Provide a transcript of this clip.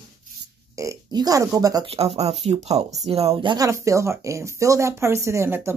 You got to go back a few posts, you know. Y'all got to fill her in. Fill that person in. Let them